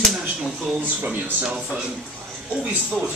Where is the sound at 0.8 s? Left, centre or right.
Right.